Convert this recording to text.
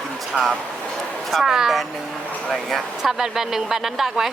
กินชา แบรนด์หนึ่งอะไรเงี้ย ชาแบรนด์หนึ่งแบรนด์นั้นดังไหม?